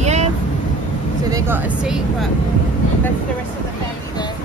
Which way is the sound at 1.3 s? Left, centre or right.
Centre.